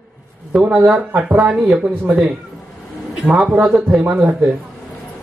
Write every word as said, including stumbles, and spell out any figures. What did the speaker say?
दोन हजार अठरा आणि एकोणीस मध्ये महापुराचं थैमान घातलं.